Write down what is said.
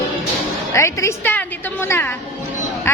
Ay, Tristan, dito muna.